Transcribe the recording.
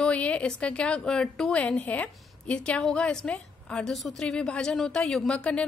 तो ये इसका क्या 2n है, ये क्या होगा, इसमें अर्धसूत्री विभाजन होता है, युग्मक का।